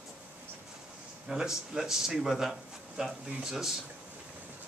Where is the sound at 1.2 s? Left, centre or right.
Centre.